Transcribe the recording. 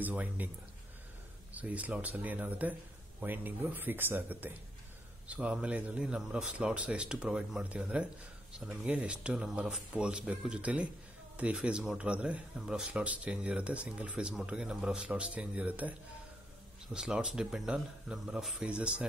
Winding. So ಈ ಸ್ಲಾಟ್ಸಲ್ಲಿ ಏನಾಗುತ್ತೆ, winding fix ಆಗುತ್ತೆ. ಸೊ ಆಮೇಲೆ ಇದರಲ್ಲಿ number of slots ಎಷ್ಟು ಪ್ರೊವೈಡ್ ಮಾಡ್ತೀವಿ ಅಂದರೆ, ಸೊ ನಮಗೆ ಎಷ್ಟು number of poles ಬೇಕು, ಜೊತೆಲಿ three phase motor ಆದರೆ number of slots change ಇರುತ್ತೆ, single phase ಮೋಟ್ರಿಗೆ number of slots change ಇರುತ್ತೆ. So slots depend on number of phases.